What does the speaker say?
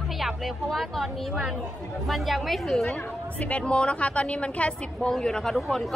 ขยับเลยเพราะว่าตอนนี้มันยังไม่ถึง 11 โมงนะคะ ตอนนี้มันแค่ 10 โมงอยู่นะคะทุกคน。